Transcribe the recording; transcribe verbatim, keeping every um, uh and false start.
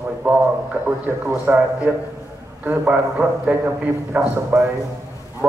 មួយបងក៏ដូចជាគ្រួសារទៀតគឺបានរត់ចេញអំពីផ្ទះសម្បែង។